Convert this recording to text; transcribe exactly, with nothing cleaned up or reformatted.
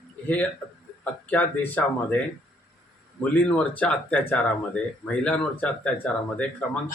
हे अख्ख्या देशामध्ये मुलींवरच्या अत्याचारामध्ये, महिलांवरच्या अत्याचारामध्ये क्रमांक.